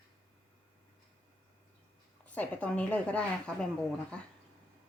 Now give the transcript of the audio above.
ใส่ไปตอนนี้เลยก็ได้นะคะแบมบูนะคะ